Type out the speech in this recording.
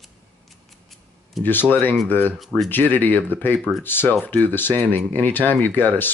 Just letting the rigidity of the paper itself do the sanding. Anytime you've got a